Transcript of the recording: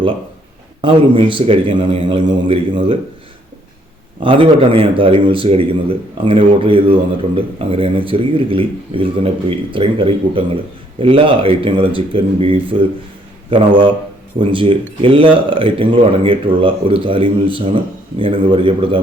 ആ ഒരു മീൽസ് കഴിക്കാനാണ് ഞങ്ങളിന്ന് വന്നിരിക്കുന്നത്. ആദ്യമായിട്ടാണ് ഞാൻ താലി മീൽസ് കഴിക്കുന്നത്. അങ്ങനെ ഓർഡർ ചെയ്തത് വന്നിട്ടുണ്ട്. അങ്ങനെ തന്നെ ചെറിയൊരു കിളി ഇതിൽ തന്നെ പോയി. ഇത്രയും കറി കൂട്ടങ്ങൾ, എല്ലാ ഐറ്റങ്ങളും, ചിക്കൻ, ബീഫ്, കണവ, കൊഞ്ച്, എല്ലാ ഐറ്റങ്ങളും അടങ്ങിയിട്ടുള്ള ഒരു താലി മീൽസാണ് ഞാനിന്ന് പരിചയപ്പെടുത്താൻ.